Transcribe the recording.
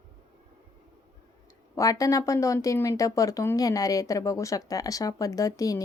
वाटण आपण 2-3 मिनटं परतून घेणार आहे. तर बघू शकता अशा पद्धतीने.